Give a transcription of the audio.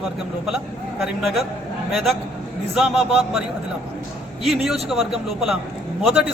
వర్గం లోపల కరీంనగర్, మెదక్, నిజామాబాద్ మరియు ఆదిలాబాద్ ఈ నియోజకవర్గం లోపల మొదటి.